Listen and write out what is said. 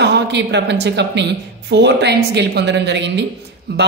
Hockey ప్రపంచ కప్ని 4 times గెలుపొందడం జరిగింది.